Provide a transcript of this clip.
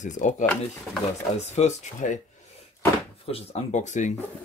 Ist jetzt auch gerade nicht. Wie gesagt, alles First Try. Frisches Unboxing.